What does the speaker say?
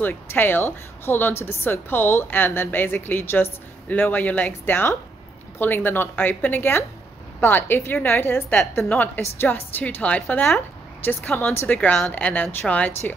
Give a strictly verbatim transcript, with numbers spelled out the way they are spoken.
Silk tail, hold on to the silk pole, and then basically just lower your legs down, pulling the knot open again. But if you notice that the knot is just too tight for that, just come onto the ground and then try to